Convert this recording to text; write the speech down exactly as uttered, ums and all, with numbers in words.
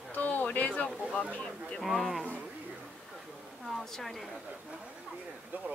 と冷蔵庫が見えてます。あ、おしゃれ。